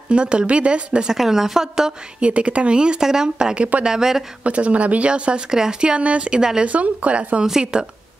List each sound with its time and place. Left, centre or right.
0.1 s speech: right
1.1 s a woman's voice: centre
2.2 s speech: right
3.9 s a woman's voice: centre
4.5 s speech: right